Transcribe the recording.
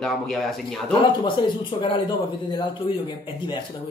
Chi aveva segnato. Tra l'altro passate sul suo canale dopo e vedete l'altro video che è diverso da questo.